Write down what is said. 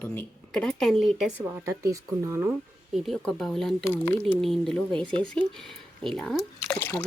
ఇక్కడ 10 litres water తీసుకున్నాను. ఇది ఒక బౌల్ అంతా ఉంది. దీన్ని ఇందులో వేసేసి ఇలా చక్కగా.